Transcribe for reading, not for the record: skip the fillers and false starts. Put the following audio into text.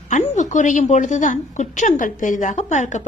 அன்பு குறையும் பொழுதுதான் குற்றங்கள் பெரிதாக பார்க்கப்படும்.